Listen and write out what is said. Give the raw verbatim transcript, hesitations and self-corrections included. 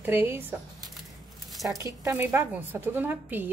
Três, ó. Tá aqui que tá meio bagunça, tá tudo na pia.